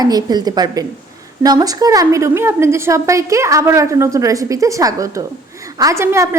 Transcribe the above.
বানিয়ে ফেলতে পারবেন। নমস্কার, আমি রুমি, আপনাদের সবাইকে আবারও একটা নতুন রেসিপিতে স্বাগত। আজ আমি আপনাদের